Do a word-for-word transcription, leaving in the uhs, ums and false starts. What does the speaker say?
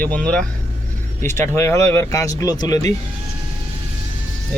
বন্ধুরা, স্টার্ট হয়ে গেল। এবার কাঁচগুলো তুলে দিই।